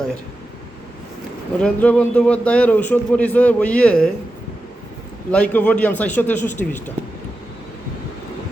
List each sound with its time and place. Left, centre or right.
1.5 s a man's voice: centre
5.3 s a man's voice: centre